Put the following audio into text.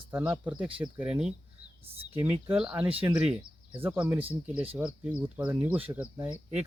असताना प्रत्येक शेतकऱ्यांनी केमिकल आणि सेंद्रिय ह्याचं कॉम्बिनेशन केल्याशिवाय पीक उत्पादन निघू शकत नाही. एक.